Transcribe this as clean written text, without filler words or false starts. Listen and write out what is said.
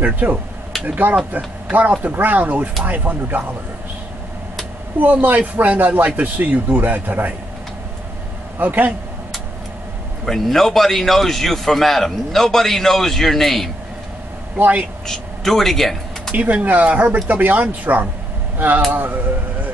There too. It got off the ground. It was $500. Well, my friend, I'd like to see you do that today. Okay? When nobody knows you from Adam, nobody knows your name. Why? Do it again. Even Herbert W. Armstrong.